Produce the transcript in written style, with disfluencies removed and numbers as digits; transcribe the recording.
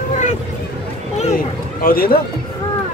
إيه اقعد هنا.